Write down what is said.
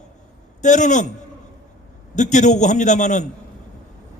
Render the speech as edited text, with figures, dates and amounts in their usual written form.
때로는 늦게도 오고 합니다마는.